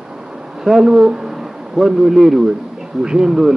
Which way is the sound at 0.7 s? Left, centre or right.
Centre.